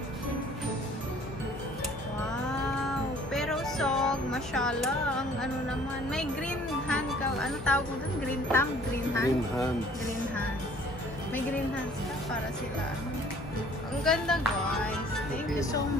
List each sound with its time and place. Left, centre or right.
3.3 s music: centre
6.9 s speech: centre
14.0 s speech: centre